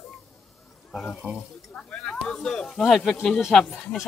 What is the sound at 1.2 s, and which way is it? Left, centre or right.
Speech, centre.